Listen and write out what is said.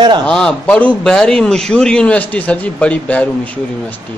हाँ, बड़ू भारी मशहूर यूनिवर्सिटी सर जी, बड़ी भारी मशहूर यूनिवर्सिटी।